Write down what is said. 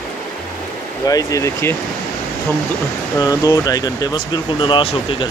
Guys ये देखिए हम 2-2.5 घंटे बस बिल्कुल निराश होकर घर।